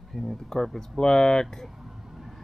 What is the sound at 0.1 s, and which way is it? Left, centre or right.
Speech, centre.